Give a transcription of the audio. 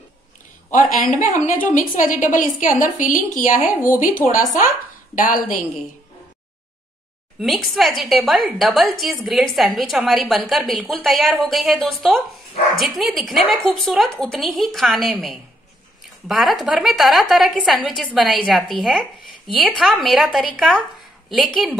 और एंड में हमने जो मिक्स वेजिटेबल इसके अंदर फिलिंग किया है वो भी थोड़ा सा डाल देंगे। Mix vegetable double cheese grilled sandwich हमारी बनकर बिल्कुल तैयार हो गई है दोस्तों। जितनी दिखने में खूबसूरत उतनी ही खाने में। भारत भर में तरह तरह की सैंडविचेस बनाई जाती है। ये था मेरा तरीका, लेकिन।